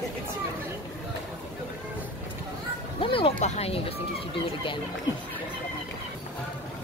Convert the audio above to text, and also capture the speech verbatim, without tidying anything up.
Let me walk behind you just in case you do it again.